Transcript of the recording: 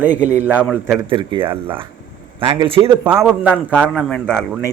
அலைகள் இல்லாமல் தடுத்திருக்கியா அல்லாஹ். நாங்கள் செய்த பாவம்தான் காரணம் என்றால் உன்னை.